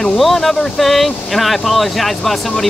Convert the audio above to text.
And one other thing, and I apologize about somebody